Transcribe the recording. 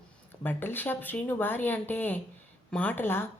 బట్టల షాప్ శ్రీను భార్య అంటే మాటలా?